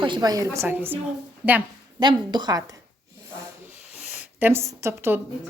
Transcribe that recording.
Хіба я рюкзак візьму. Йдем, йдем до хати. Йдем, тобто.